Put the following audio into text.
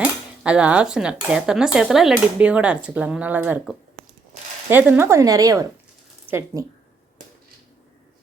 அது ஆப்ஷனல், சேர்த்தோம்னா சேர்த்தலாம், இல்லாட்டி இப்படியே கூட அரைச்சிக்கலாங்க, நல்லா தான் இருக்கும். சேர்த்தோம்னா கொஞ்சம் நிறைய வரும் சட்னி.